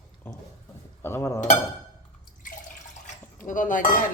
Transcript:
വെള്ളം പറഞ്ഞു. നമുക്ക് ഒന്നായിട്ട്.